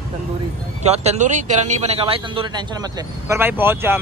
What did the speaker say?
तंदूरी। क्या तंदूरी? तेरा नहीं बनेगा भाई तंदूरी, टेंशन मत ले। पर भाई बहुत जाम।